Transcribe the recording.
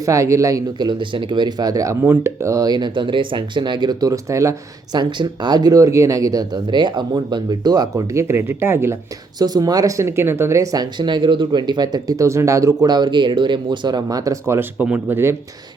ಆಗಿಲ್ಲ. ಇನ್ನು ಕೆಲವೊಂದಿಷ್ಟು ಜನಕ್ಕೆ ವೆರಿಫೈ ಆದರೆ ಅಮೌಂಟ್ ಏನಂತಂದರೆ ಸ್ಯಾಂಕ್ಷನ್ ಆಗಿರೋ ತೋರಿಸ್ತಾ ಇಲ್ಲ. ಸ್ಯಾಂಕ್ಷನ್ ಆಗಿರೋರ್ಗೆ ಏನಾಗಿದೆ ಅಂತಂದರೆ ಅಮೌಂಟ್ ಬಂದುಬಿಟ್ಟು ಅಕೌಂಟ್ಗೆ ಕ್ರೆಡಿಟ್ ಆಗಿಲ್ಲ. ಸೊ ಸುಮಾರಷ್ಟು ಜನಕ್ಕೆ ಏನಂತಂದರೆ ಸ್ಯಾಂಕ್ಷನ್ ಆಗಿರೋದು 25-30 ತೌಸಂಡ್ ಆದರೂ ಕೂಡ ಅವರಿಗೆ 2,500-3,000 ಮಾತ್ರ ಸ್ಕಾಲರ್ಶಿಪ್ ಅಮೌಂಟ್ ಬಂದಿದೆ.